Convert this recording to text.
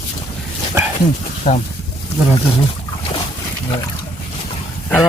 থাম। ধরো, ধরো।